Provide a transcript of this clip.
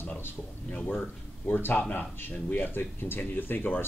Middle School. You know, we're top notch, and we have to continue to think of ourselves.